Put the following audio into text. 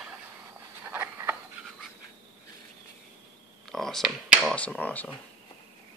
Awesome, awesome, awesome.